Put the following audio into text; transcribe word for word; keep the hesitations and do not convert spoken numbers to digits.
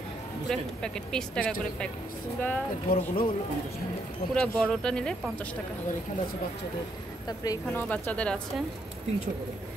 পুরো প্যাকেট বিশ টাকা করে প্যাকেট, পুরা বড়গুলো পুরো বড়টা নিলে পঞ্চাশ টাকা। আবার এখানে আছে বাচ্চাদের। তারপরে এখানেও বাচ্চাদের আছে তিনশো করে।